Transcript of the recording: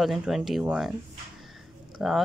2021. Class.